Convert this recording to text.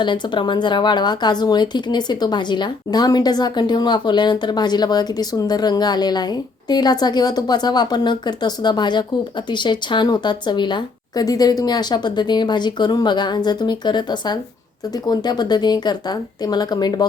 मसाल्यांचं प्रमाण जरा वाढवा, काजूमुळे थिकनेस येतो भाजीला. 10 मिनिटं झाकण ठेवून वाफवल्यानंतर भाजीला बघा किती सुंदर रंग आलेला आहे. तेलाचा किंवा तुपाचा वापर न करता सुद्धा भाज्या खूप अतिशय छान होतात चवीला. कधीतरी तुम्ही अशा पद्धतीने भाजी करून बघा आणि जर तुम्ही करत असाल तर ती कोणत्या पद्धतीने करता ते मला कमेंट बॉक्स.